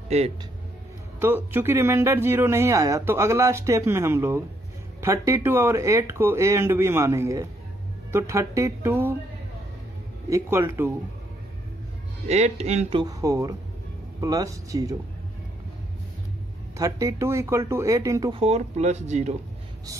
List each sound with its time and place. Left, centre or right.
0.1 s speech: right
1.2 s speech: centre
10.3 s speech: centre
12.3 s speech: right
13.0 s speech: centre
16.7 s speech: centre
18.4 s speech: right